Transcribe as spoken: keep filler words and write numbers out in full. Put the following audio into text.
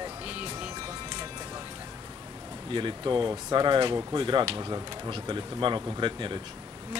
I iz Bosne i Hercegovine. Je li to Sarajevo, koji grad možda, možete li to malo konkretnije reći?